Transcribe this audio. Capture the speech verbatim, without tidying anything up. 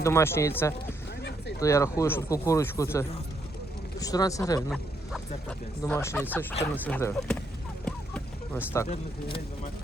Домашнє яйце. То я рахую, що таку курочку це чотирнадцять гривень. Ну. Домашнє яйце чотирнадцять гривень. Ось так.